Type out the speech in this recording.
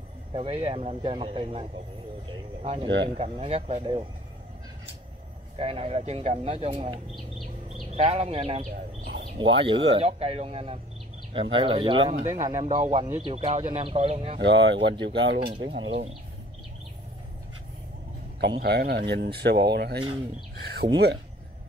Theo cái ý em là em chơi mặt tiền này. Đó, nhìn chân cành nó rất là đều. Cây này là chân cành nói chung là khá lắm nha anh em. Quá dữ rồi. Giót cây luôn nha anh em. Em thấy là dữ lắm. Em tiến hành em đo hoành với chiều cao cho anh em coi luôn nha. Rồi hoành chiều cao luôn, tiến hành luôn. Tổng thể là nhìn sơ bộ là thấy khủng rồi.